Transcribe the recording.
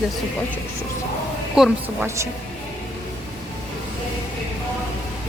Для собачок щось. Корм собачий.